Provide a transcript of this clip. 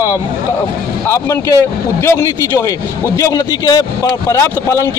आप मन के उद्योग नीति जो है, उद्योग नीति के पर्याप्त पालन।